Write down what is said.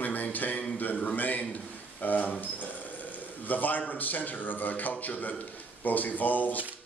Maintained and remained the vibrant center of a culture that both evolves.